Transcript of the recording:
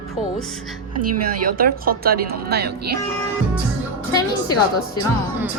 포즈. 아니면 8컷짜리는 없나 여기에? 최민식 아저씨랑.